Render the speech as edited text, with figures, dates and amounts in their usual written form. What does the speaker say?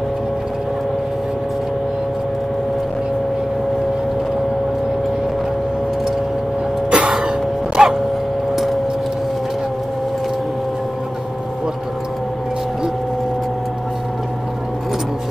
(no speech)